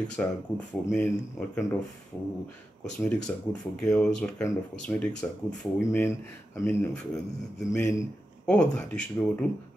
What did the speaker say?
Are good for men, what kind of cosmetics are good for girls, what kind of cosmetics are good for women, I mean the men, all that you should be able to.